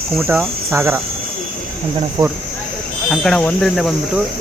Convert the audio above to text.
ಕುಮಟಾ ಸಾಗರ ಅಂಕಣ 4. ಅಂಕಣ 1ರಿಂದ ಬಂದ್ಬಿಟ್ಟು.